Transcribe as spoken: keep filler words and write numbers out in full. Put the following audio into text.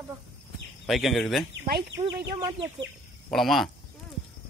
Bike எங்கே இருக்குது? Bike புது பைக்காக மாற்றியாச்சு. போலாமா?